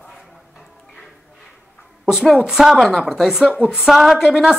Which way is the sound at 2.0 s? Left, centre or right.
Centre.